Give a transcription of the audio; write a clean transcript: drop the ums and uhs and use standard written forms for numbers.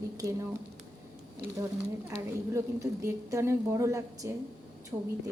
কেনো এই ধরনের। আর এগুলো কিন্তু দেখতে অনেক বড় লাগছে ছবিতে।